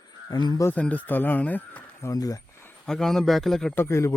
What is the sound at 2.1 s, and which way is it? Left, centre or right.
Speech, left.